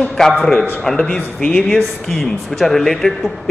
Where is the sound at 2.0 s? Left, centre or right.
Centre.